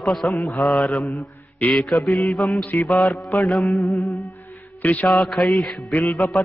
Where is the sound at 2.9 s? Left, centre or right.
Centre.